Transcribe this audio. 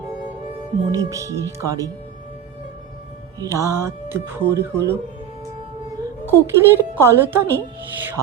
মনে ভিড় করে। রাত ভোর হলো, কোকিলের কলতানে।